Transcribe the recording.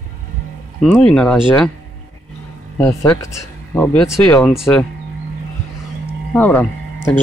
No i na razie efekt obiecujący. Dobra, także.